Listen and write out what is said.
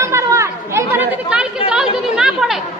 এইবারে যদি কালকে জল যদি না পড়ে।